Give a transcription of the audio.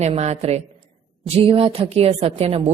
માત્રે જીહ્વા થકી સત્યને.